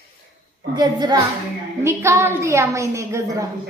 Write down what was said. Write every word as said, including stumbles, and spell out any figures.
गजरा निकाल दिया मैंने गजरा.